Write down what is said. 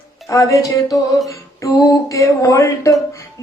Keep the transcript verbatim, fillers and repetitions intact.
આવે છે તો ટુ કે વોલ્ટ.